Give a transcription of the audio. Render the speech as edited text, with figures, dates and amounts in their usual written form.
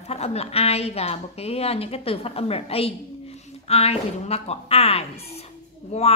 Phát âm là I và những cái từ phát âm là A. I thì chúng ta có eyes, Y.